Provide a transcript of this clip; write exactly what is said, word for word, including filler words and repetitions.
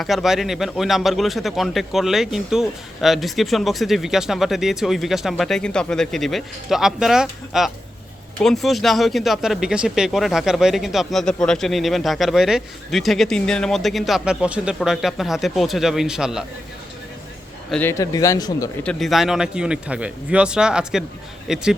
ঢাকার বাইরে নেবেন, ওই নাম্বারগুলোর সাথে কন্ট্যাক্ট করলেই কিন্তু ডিসক্রিপশন বক্সে যে বিকাশ নাম্বারটা দিয়েছে ওই বিকাশ নাম্বারটাই কিন্তু আপনাদেরকে দিবে। তো আপনারা কনফিউজ না হয়ে কিন্তু আপনারা বিকাশে পে করে ঢাকার বাইরে কিন্তু আপনাদের প্রোডাক্টটা নিয়ে নেবেন। ঢাকার বাইরে দুই থেকে তিন দিনের মধ্যে কিন্তু আপনার পছন্দের প্রোডাক্টটা আপনার হাতে পৌঁছে যাবে ইনশাল্লাহ। এই যে এটা ডিজাইন সুন্দর, এটা ডিজাইন অনেক ইউনিক থাকবে। ভিউয়ার্সরা আজকে এই থ্রি।